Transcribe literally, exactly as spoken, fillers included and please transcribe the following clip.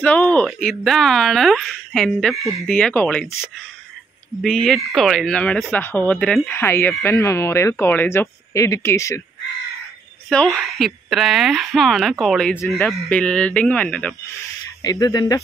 So ഇതാണ് എന്റെ പുതിയ college, B Ed college, നമ്മുടെ Sahodaran Ayyappan memorial college of education. So ഇത്രയുമാണ് കോളേജിന്റെ ബിൽഡിംഗ് വന്നത്. ഇത് ഇതിന്റെ.